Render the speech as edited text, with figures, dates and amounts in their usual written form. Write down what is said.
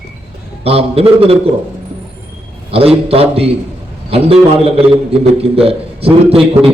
நாம் நிமிர்ந்து நிற்கிறோம். அதையும் தாண்டி அண்டை மாநிலங்களிலும் இன்றைக்கு இந்த சிறுத்தை கொடி.